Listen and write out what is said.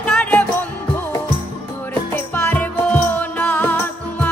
না রে বন্ধু, ধরতে পারবো না। তোমার।